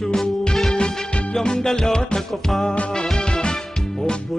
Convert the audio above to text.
Yoom dhaloota qofaa.